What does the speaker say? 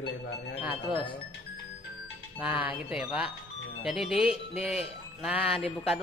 Lebarnya. Nah, terus. Nah, gitu ya, Pak. Ya. Jadi dibuka.